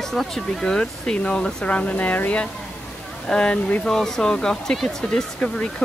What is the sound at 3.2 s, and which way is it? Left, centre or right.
Speech, centre.